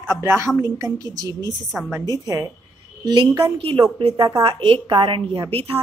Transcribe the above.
Abraham Lincoln की जीवनी से संबंधित है। लिंकन की लोकप्रियता का एक कारण यह भी था।